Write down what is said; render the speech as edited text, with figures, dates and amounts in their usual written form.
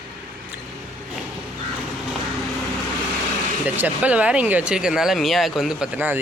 இந்த செப்பல் வேறு இங்கே வச்சுருக்கிறதுனால மியாவுக்கு வந்து பார்த்தோன்னா அது.